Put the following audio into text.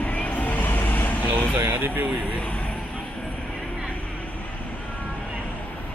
路上有啲標語。